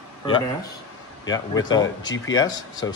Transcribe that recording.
Dash. Yeah, with a GPS, so